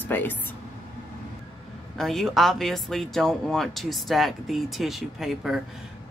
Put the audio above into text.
Space. Now you obviously don't want to stack the tissue paper.